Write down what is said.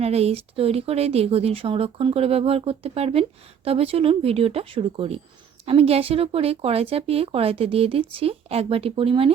আপনারা ইস্ট তৈরি করে দীর্ঘদিন সংরক্ষণ করে ব্যবহার করতে পারবেন। তবে চলুন ভিডিওটা শুরু করি। আমি গ্যাসের ওপরে কড়াই চাপিয়ে কড়াইতে দিয়ে দিচ্ছি এক বাটি পরিমাণে।